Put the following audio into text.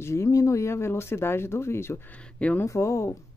Diminuir a velocidade do vídeo. Eu não vou.